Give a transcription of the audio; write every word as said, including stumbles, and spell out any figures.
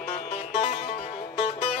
(no speech)